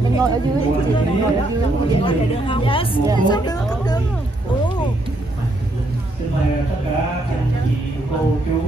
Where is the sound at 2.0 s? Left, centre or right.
Centre.